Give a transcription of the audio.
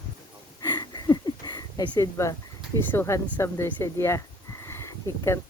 I said ba, he's so handsome. They said, yeah, he can't.